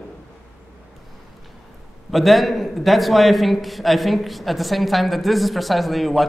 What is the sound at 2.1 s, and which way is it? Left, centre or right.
A man's voice, centre.